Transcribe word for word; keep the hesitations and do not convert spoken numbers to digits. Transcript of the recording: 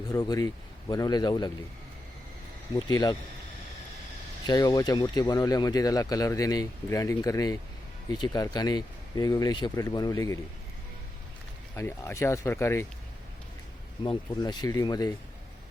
घरोघरी बनवले जाऊ लागले. मूर्तीला, साईबाबाच्या मूर्ती बनवल्या म्हणजे त्याला कलर देणे, ग्राइंडिंग करणे, याचे कारखाने वेगवेगळे सेपरेट बनवले गेले. आणि अशाच प्रकारे मग पूर्ण शिर्डीमध्ये.